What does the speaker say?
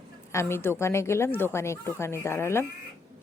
আমি দোকানে গেলাম, দোকানে একটুখানি দাঁড়ালাম।